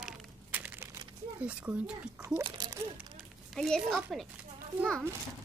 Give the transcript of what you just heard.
It's going to be cool. And let's open it. Mom.